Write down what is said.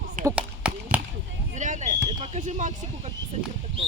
Зряне, покажи Максику, как писать протокол.